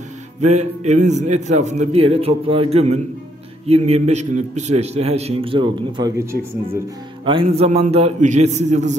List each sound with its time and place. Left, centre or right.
0.4 s a man's voice: right
7.2 s a man's voice: right